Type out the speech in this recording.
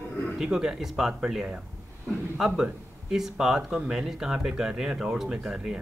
ठीक हो गया, इस पाथ पर ले आया। अब इस पाथ को मैनेज कहाँ पे कर रहे हैं, राउट्स में कर रहे हैं।